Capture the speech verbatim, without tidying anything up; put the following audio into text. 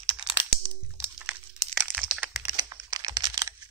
(no speech)